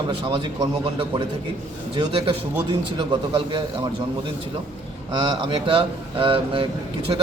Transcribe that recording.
আমরা সামাজিক কর্মকাণ্ড করে থাকি। যেহেতু একটা শুভ দিন ছিল, গতকালকে আমার জন্মদিন ছিল, আমি একটা কিছু একটা।